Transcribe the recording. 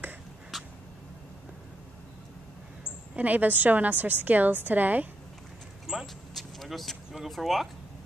And Ava's showing us her skills today. Come on. You want to go for a walk?